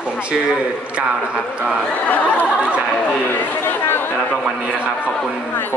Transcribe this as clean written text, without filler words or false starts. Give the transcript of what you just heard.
ผมชื่อก้าวนะครับ ก็ ดีใจที่ ได้รับรางวัลนี้นะครับ ขอบคุณ